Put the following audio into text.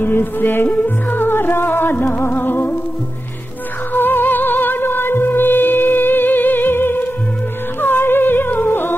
일생 살아나온 선원님.